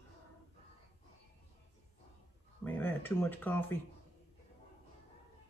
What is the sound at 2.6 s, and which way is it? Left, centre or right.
Speech, centre.